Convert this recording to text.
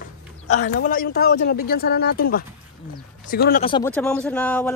Ah, nawala yung tao dyan. Nabigyan sana natin ba? Siguro nakasabot siya, mga master, na wala.